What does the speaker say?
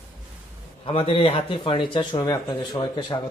আমাদের এই হাতির ফার্নিচার শোরুমে আপনাদের সবাইকে স্বাগত।